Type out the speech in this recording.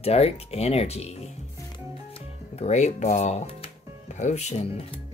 Dark Energy. Great Ball. Potion.